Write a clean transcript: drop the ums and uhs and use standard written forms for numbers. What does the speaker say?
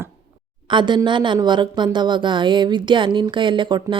ಅದನ್ನು ನಾನು ಹೊರಗೆ ಬಂದವಾಗ, ಏ ವಿದ್ಯಾ, ನಿನ್ನ ಕೈಯಲ್ಲೇ ಕೊಟ್ಟನ.